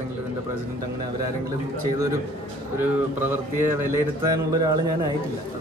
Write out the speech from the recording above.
ഇതിന്റെ പ്രസിഡന്റ് അങ്ങനെ അവരാരെങ്കിലും ചെയ്തൊരു പ്രവൃത്തിയെ വിലയിരുത്താനുള്ള ഒരാൾ ഞാനായിട്ടില്ല.